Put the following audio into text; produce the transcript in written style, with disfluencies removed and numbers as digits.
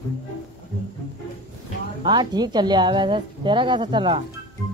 हाँ ठीक चल रहा है, वैसे तेरा कैसा चल रहा?